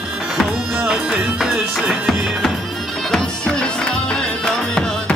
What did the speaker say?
Кога ќе те жениме, да се знае Дамјане.